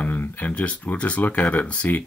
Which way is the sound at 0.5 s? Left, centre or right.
Left.